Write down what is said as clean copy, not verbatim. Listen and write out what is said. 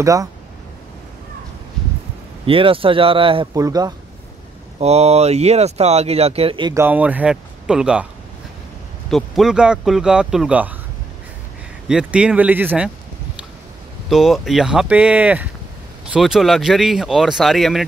पुलगा, ये रास्ता जा रहा है पुलगा, और ये रास्ता आगे जाकर एक गांव और है तुलगा। तो पुलगा, कुलगा, तुलगा, ये तीन विलेजेस हैं। तो यहाँ पे सोचो लग्जरी और सारी।